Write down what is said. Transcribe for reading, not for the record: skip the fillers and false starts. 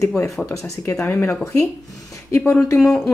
Tipo de fotos, así que también me lo cogí. Y por último,